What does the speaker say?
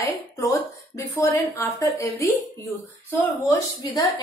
Cloth before and after every use. So wash with the